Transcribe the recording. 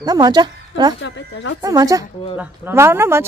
Nó mở cho. Nó mở cho. Vào nó mở.